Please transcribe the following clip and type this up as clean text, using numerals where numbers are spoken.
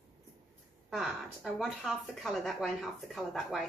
But I want half the colour that way and half the colour that way.